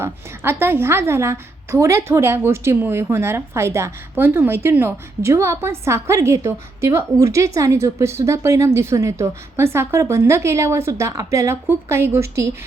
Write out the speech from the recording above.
आता ह्या झाला थोड्या थोड्या गोष्टीमुळे होणारा फायदा. परंतु मैत्रिणींनो, जेव्हा आपण साखर घेतो तेव्हा ऊर्जेचा आणि झोपेचासुद्धा परिणाम दिसून येतो. पण साखर बंद केल्यावर सुद्धा आपल्याला खूप काही गोष्टी.